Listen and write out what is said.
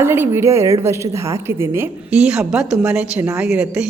Already video 2 ವರ್ಷದ ಹಾಕಿದ್ದೀನಿ. ಈ ಹಬ್ಬ ತುಂಬಾ ಚೆನ್ನಾಗಿರುತ್ತೆ.